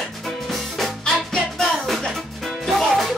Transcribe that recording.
I get round. Come on.